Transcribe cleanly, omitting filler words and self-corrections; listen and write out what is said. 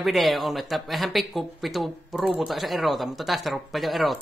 Video on, että eihän pikku vitu ruuvuta se erota, mutta tästä rupeaa jo erottaa.